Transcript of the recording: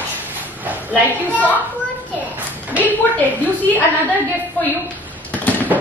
Like you saw, we'll put it. You see another gift for you.